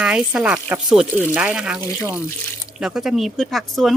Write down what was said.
สลับกับสูตรอื่นได้นะคะคุณผู้ชม เราก็จะมีพืชผักสวน